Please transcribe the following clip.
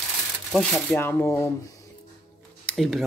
Poi abbiamo il